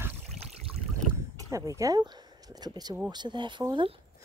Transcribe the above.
There we go. A little bit of water there for them.